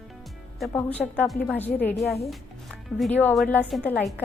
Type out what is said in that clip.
तर पाहू शकता, आपली भाजी रेडी आहे. व्हिडिओ आवडला असेल तर लाईक.